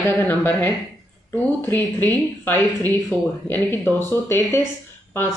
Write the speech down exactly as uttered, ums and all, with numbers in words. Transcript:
का नंबर है two three three five three four, यानी कि दो सौ तैंतीस पाँच।